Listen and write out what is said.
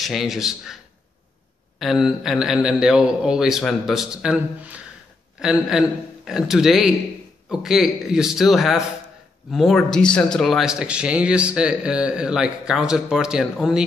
Exchanges, and they all always went bust. And today, okay, you still have more decentralized exchanges like Counterparty and Omni.